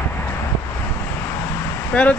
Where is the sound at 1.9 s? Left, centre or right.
Left.